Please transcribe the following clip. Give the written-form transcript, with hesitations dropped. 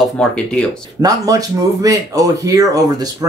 Off-market deals. Not much movement here over the spring.